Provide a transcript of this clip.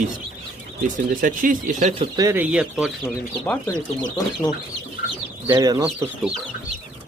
86 і ще 4 є точно в інкубаторі, тому точно 90 штук.